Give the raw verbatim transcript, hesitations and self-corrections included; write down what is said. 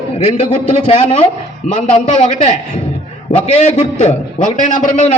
రెండు గుర్తులు ఫ్యాను, మందంతా ఒకటే, ఒకే గుర్తు, ఒకటే నెంబర్ మీద.